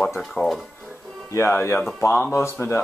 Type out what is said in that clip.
What they're called. Yeah, the Bombos.